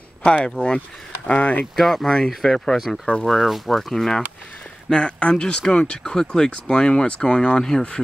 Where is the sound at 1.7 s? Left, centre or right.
Centre.